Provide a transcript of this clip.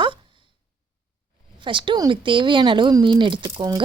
First உங்களுக்கு தேவையான அளவு மீன் எடுத்துக்கோங்க.